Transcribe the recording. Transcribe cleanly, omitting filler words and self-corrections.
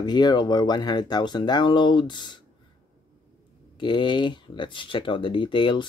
Here over 100,000 downloads. Okay, let's check out the details.